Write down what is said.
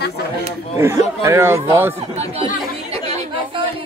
Era vos.